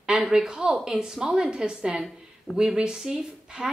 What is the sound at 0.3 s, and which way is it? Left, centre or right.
A woman's voice, centre.